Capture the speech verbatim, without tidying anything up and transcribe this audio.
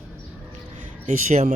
এসে আমার।